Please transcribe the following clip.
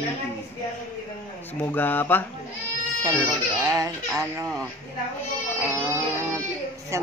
Semoga apa? Semoga anu.